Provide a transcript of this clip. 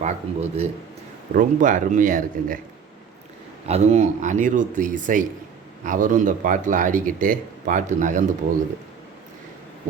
பார்க்கும்போது ரொம்ப அருமையாக இருக்குங்க. அதுவும் அனிருத் இசை, அவரும் இந்த பாட்டில் ஆடிக்கிட்டே பாட்டு நகர்ந்து போகுது.